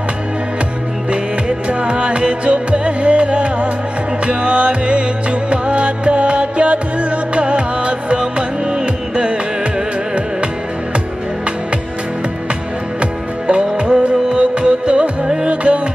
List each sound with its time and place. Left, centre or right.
1.7 s music: right
13.0 s music: right